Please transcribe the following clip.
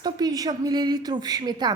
150 ml śmietany.